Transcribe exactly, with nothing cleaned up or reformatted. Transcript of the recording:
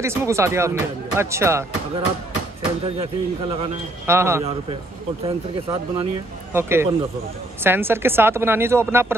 इसमें घुसा दिया आपने। अच्छा, अगर आप सेंसर जैसे इनका लगाना है हाँ हाँ हजार रुपये, और सेंसर के साथ बनानी है ओके पंद्रह सौ रुपये। सेंसर के साथ बनानी है जो अपना।